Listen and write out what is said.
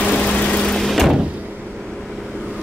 (no speech)